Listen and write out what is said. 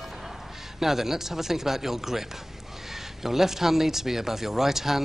Now then, let's have a think about your grip. Your left hand needs to be above your right hand.